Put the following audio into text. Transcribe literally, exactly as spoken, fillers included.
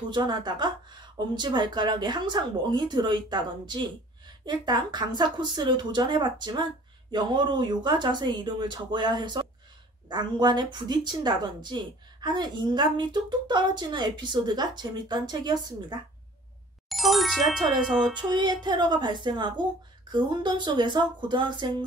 도전하다가 엄지발가락에 항상 멍이 들어있다든지, 일단 강사 코스를 도전해봤지만 영어로 요가 자세 이름을 적어야 해서 난관에 부딪힌다든지 하는 인간미 뚝뚝 떨어지는 에피소드가 재밌던 책이었습니다. 서울 지하철에서 초유의 테러가 발생하고 그 혼돈 속에서 고등학생